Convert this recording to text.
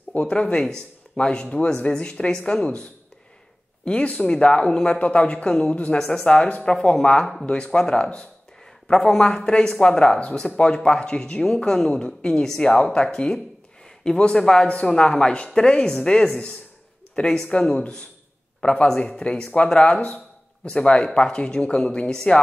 outra vez, mais 2 vezes 3 canudos. Isso me dá o número total de canudos necessários para formar 2 quadrados. Para formar 3 quadrados, você pode partir de um canudo inicial, está aqui, e você vai adicionar mais 3 vezes 3 canudos. Para fazer 3 quadrados, você vai partir de um canudo inicial.